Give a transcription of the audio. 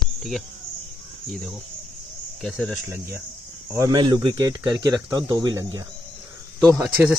ठीक है। ये देखो कैसे रस्ट लग गया, और मैं लुब्रिकेट करके रखता हूँ तो भी लग गया। तो अच्छे से।